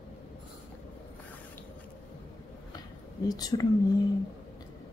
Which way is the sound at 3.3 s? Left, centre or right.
Centre.